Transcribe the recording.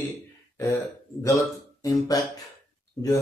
गलत इम्पैक्ट जो।